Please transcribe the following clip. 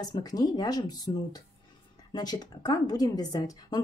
Сейчас мы к ней вяжем снуд. Значит, как будем вязать? Он